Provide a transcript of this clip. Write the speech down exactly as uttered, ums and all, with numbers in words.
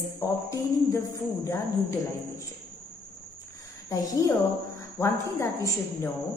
Obtaining the food and utilization. Now here, one thing that we should know.